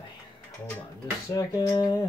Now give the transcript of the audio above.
Hold on just a second.